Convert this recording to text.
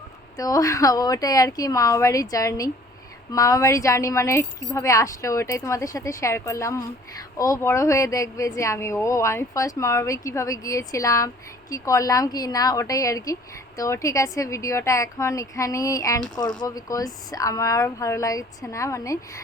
তো ওটাই আর কি মামাবাড়ির জার্নি। মামাবাড়ির জার্নি মানে কীভাবে আসলো ওটাই তোমাদের সাথে শেয়ার করলাম। ও বড় হয়ে দেখবে যে আমি ফার্স্ট মামাবাড়ি কীভাবে গিয়েছিলাম, কি করলাম কি না, ওটাই আর কি। তো ঠিক আছে, ভিডিওটা এখন এখানেই এন্ড করব, because আমার ভালো লাগছে না মানে।